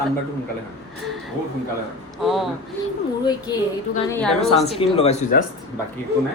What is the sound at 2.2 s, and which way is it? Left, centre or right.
Speech, centre.